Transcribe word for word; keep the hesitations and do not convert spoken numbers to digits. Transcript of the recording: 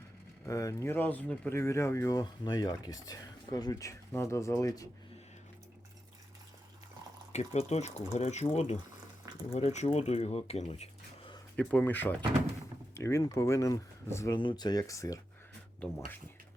Е, ні разу не перевіряв його на якість. Кажуть, треба залити кип'яточку в гарячу воду, і в гарячу воду його кинуть і помішати. І він повинен звернутися як сир домашній.